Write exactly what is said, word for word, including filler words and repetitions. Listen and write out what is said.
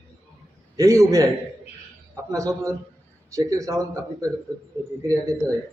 हेही उभे आहेत. आपणासमोर शकील सावंत आपली प्र- प्र- प्रतिक्रिया देत आहे.